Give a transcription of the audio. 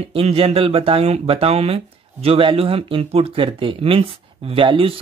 In general बताऊं मैं, जो वैल्यू हम इनपुट करते, मीन्स वैल्यूज।